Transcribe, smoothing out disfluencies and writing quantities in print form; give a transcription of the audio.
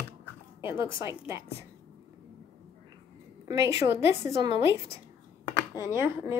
It looks like that. Make sure this is on the left, and yeah, and then